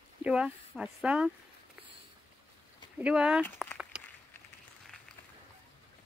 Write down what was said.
이리 와. 왔어? 이리 와.